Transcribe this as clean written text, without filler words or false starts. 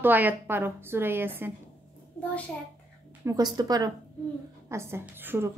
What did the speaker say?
আয়াত পারো সূরা ইয়াসিন? 10 আয়াত। মুখস্থ পারো? আচ্ছা, শুরু।